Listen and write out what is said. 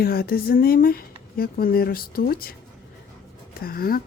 За ними, як вони ростуть. Так.